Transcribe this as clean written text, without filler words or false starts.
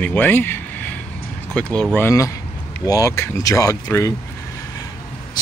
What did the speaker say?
Anyway, quick little run, walk, and jog through.